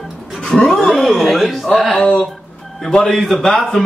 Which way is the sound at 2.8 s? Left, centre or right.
Centre.